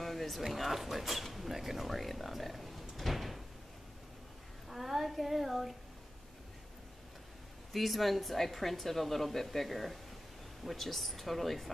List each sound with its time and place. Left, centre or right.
0.0 s speech: centre
4.6 s a child's voice: centre
7.7 s speech: centre